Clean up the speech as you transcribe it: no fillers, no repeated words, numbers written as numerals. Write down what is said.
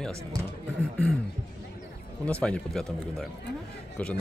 Jasne, no. U nas fajnie pod wiatrem wyglądają. Tylko że